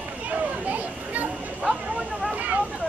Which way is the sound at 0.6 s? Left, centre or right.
Right.